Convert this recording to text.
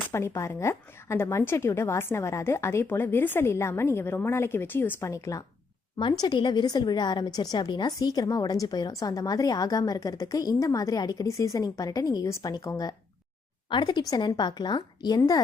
பண்ணி பாருங்கள். அந்த மண்சட்டியோட வாசனை வராது. அதே போல் விரிசல் இல்லாமல் நீங்கள் ரொம்ப நாளைக்கு வச்சு யூஸ் பண்ணிக்கலாம். மண்சட்டியில் விரிசல் விழ ஆரம்பிச்சிருச்சு அப்படின்னா சீக்கிரமாக உடஞ்சி போயிடும். ஸோ அந்த மாதிரி ஆகாமல் இருக்கிறதுக்கு இந்த மாதிரி அடிக்கடி சீசனிங் பண்ணிட்டு நீங்கள் யூஸ் பண்ணிக்கோங்க. அடுத்த டிப்ஸ் என்னென்னு பார்க்கலாம். எந்த